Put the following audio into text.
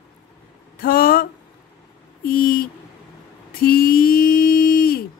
थ ई थी।